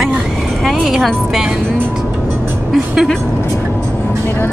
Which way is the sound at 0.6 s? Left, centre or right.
Centre.